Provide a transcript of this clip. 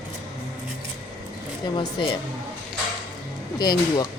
แต่ว่าแซ่บแกงหยวก